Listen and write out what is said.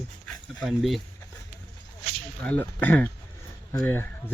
પપ્પાને બે. હાલો હવે.